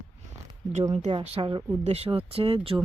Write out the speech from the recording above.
জমিতে আসার উদ্দেশ্য হচ্ছে।